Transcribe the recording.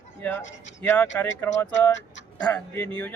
या कार्यक्रमाचा जे नियोजन.